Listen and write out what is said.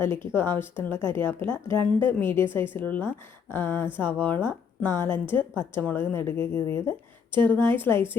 അതിലേക്ക് ആവശ്യത്തിനുള്ള കരിയാപ്പില, 2 മീഡിയം സൈസിലുള്ള സവാള, 4-5 പച്ചമുളക് നെടുകെ കീറിയത്, ചെറുതായി സ്ലൈസ്.